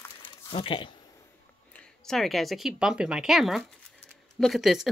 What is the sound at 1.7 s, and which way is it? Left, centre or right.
A woman's voice, centre.